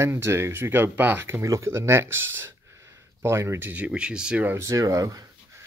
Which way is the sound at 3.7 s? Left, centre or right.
Centre.